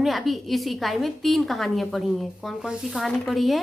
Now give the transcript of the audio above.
हमने अभी इस इकाई में 3 कहानियां पढ़ी हैं। कौन कौन सी कहानी पढ़ी है?